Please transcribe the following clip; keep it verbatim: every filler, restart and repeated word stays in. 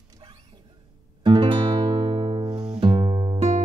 (no speech)